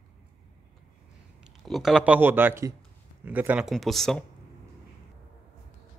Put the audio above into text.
Vou colocar ela pra rodar aqui. Ainda tá na composição.